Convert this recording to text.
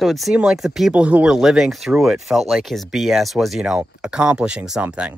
So it seemed like the people who were living through it felt like his BS was, you know, accomplishing something.